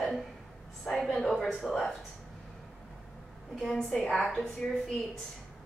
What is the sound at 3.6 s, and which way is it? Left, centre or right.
Speech, centre.